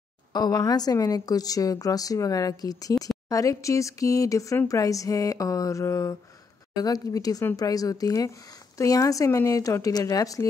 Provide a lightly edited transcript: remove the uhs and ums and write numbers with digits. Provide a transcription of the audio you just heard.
और वहाँ से मैंने कुछ ग्रॉसरी वगैरह की थी। हर एक चीज़ की डिफरेंट प्राइस है और जगह की भी डिफरेंट प्राइस होती है। तो यहाँ से मैंने टॉर्टिला रैप्स लिए।